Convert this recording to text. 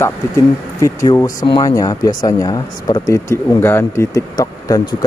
Tak bikin video semuanya biasanya seperti di unggahan di TikTok dan juga.